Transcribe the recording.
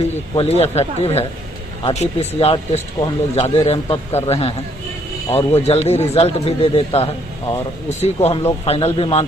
Equally effective है। RT-PCR test को हम लोग ज़्यादा रैंप अप कर रहे हैं और वो जल्दी रिजल्ट भी दे देता है और उसी को हम लोग फाइनल भी मानते।